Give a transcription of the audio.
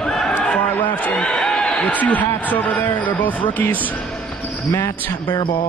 Far left, and the two hats over there, they're both rookies. Matt Bearball